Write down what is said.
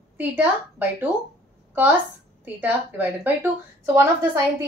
Theta by 2 cos theta divided by 2. So one of the sin